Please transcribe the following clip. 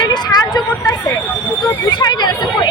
সাহায্য করতেছে, তো বুঝাই যাচ্ছে।